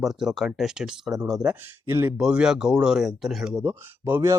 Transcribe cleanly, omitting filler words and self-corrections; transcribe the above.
ಬರ್ತಿರೋ ಕಂಟೆಸ್ಟೆಂಟ್ಸ್ ಕಡೆ ನೋಡಿದ್ರೆ ಇಲ್ಲಿ ಭವ್ಯ ಗೌಡ ಅವರೇ ಅಂತಲೇ ಹೇಳ್ಬೋದು. ಭವ್ಯ.